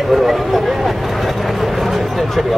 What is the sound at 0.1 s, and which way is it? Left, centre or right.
Speech, centre.